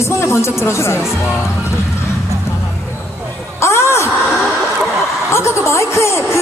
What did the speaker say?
손을 번쩍 들어주세요. 아! 아까 그 마이크에.